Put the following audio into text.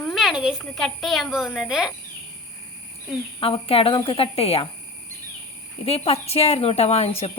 അമ്മയാണ് guys cut ചെയ്യാൻ പോകുന്നത്. അവക്കാഡോ നമുക്ക് കട്ട് ചെയ്യാം. ഇത് പച്ചയായിരുന്നു കേട്ടോ വാങ്ങിച്ചപ്പോൾ.